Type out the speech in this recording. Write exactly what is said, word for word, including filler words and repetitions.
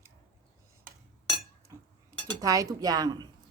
สุดท้ายทุกอย่าง